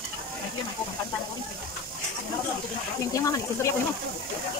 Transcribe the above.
Yung mama, istorya ko nimo.